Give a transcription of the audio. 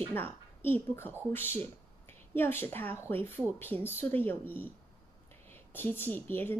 闹亦不可忽视，要使他恢复平素的友谊。提起别人。